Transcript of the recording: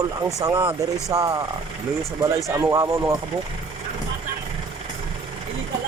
Ang sanga diri sa luyo sa balay sa among amo, mga kabuhok.